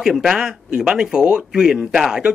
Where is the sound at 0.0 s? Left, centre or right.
Centre.